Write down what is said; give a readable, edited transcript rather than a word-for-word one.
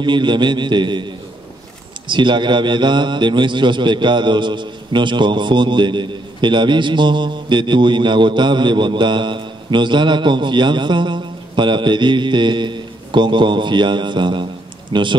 Humildemente, si la gravedad de nuestros pecados nos confunde, el abismo de tu inagotable bondad nos da la confianza para pedirte con confianza. Nosotros.